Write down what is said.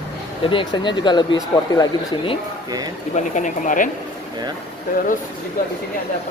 Jadi actionnya juga lebih sporty lagi di sini dibandingkan yang kemarin. Ya. Terus juga di sini ada.